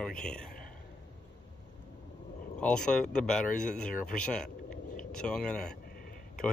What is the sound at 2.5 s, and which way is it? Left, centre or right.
Speech, centre.